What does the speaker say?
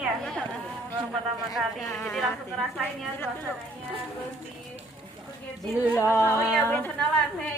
Ya, baru pertama kali. Jadi langsung ngerasain ya suasananya terus di Oh iya, belum kenalan. Saya